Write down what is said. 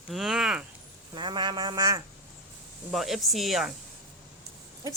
มามามามา บอก FC ก่อน